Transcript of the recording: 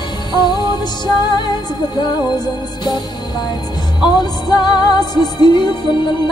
All the shines of a thousand spotlights, all the stars we steal from the